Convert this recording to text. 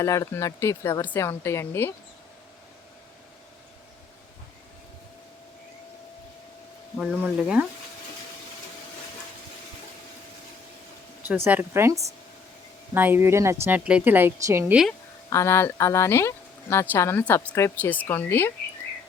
వేలాడుతున్నట్టు ఈ ఫ్లవర్సే ఉంటాయండి. ముళ్ళు ముళ్ళుగా. చూసారు ఫ్రెండ్స్, నా ఈ వీడియో నచ్చినట్లయితే లైక్ చేయండి, అలానే నా ఛానల్ని సబ్స్క్రైబ్ చేసుకోండి.